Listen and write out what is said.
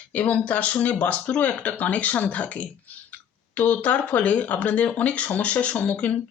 এবং তার সঙ্গে বাস্তুরও একটা কানেকশান থাকে। তো তার ফলে আপনাদের অনেক সমস্যার সম্মুখীন।